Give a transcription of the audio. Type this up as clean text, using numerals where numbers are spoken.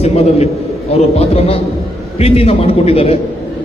ಸಿನಿಮಾದಲ್ಲಿ ಅವರ ಪಾತ್ರನ ಪ್ರೀತಿಯಿಂದ ಮಾಡಿಕೊಟ್ಟಿದ್ದಾರೆ.